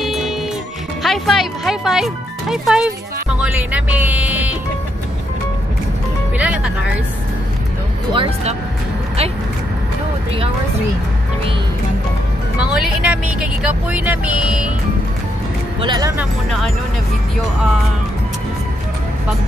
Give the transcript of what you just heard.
High five! High five! High five! Manguli na mi. Pila na ta cars? 2 hours lang. Ay, no, 3 hours. 3. 3. Manguli na mi, kay gikapoy na mi. Wala lang na muna ano na video ang pag.